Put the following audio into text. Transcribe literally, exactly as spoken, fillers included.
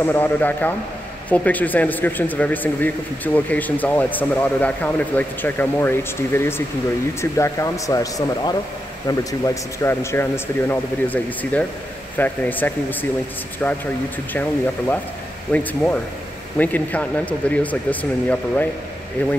Summit Auto dot com. Full pictures and descriptions of every single vehicle from two locations, all at summit auto dot com. And if you'd like to check out more H D videos, you can go to youtube dot com slash summit auto. Remember to like, subscribe, and share on this video and all the videos that you see there. In fact, in a second, you will see a link to subscribe to our YouTube channel in the upper left, link to more Lincoln Continental videos like this one in the upper right, a link